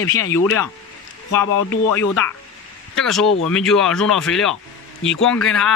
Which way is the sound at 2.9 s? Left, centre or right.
Centre.